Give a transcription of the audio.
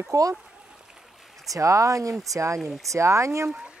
Тянем, тянем, тянем.